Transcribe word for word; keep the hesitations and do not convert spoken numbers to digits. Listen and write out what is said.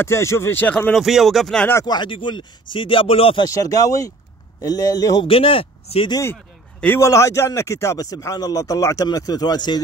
شوف الشيخ المنوفية وقفنا هناك، واحد يقول سيدي أبو الوفا الشرقاوي اللي هو بقنا سيدي. اي والله هاي جانا كتابه سبحان الله، طلعته من مكتبه سيدي.